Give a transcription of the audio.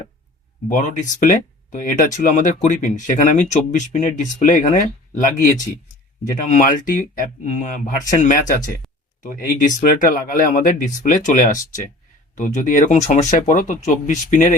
বড় ডিসপ্লে। তো এটা ছিল আমাদের 20 পিন, সেখানে আমি 24 পিনের ডিসপ্লে এখানে লাগিয়েছি, যেটা multi version match আছে। তো এই ডিসপ্লেটা লাগালে আমাদের ডিসপ্লে চলে আসছে। তো যদি এরকম সমস্যায় পড়ো তো 24 পিনের।